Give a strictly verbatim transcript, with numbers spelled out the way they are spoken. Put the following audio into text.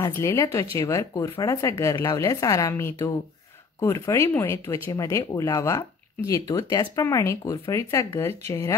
भाजलेल्या त्वचेवर कोरफडाचा गर लावल्यास आराम मिळतो. कोरफडीमुळे त्वचेमध्ये ओलावा येतो. त्याचप्रमाणे कोरफडीचा गर चेहरा.